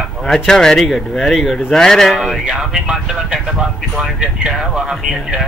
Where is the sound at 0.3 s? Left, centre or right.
Centre.